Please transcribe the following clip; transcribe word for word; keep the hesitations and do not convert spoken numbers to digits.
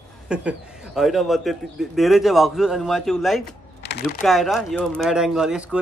होइन, म त्यति धेरै चाहिँ भएको छु। अनि म चाहिँ उसलाई झुक्काएर यो म्याड एङ्गल यसको।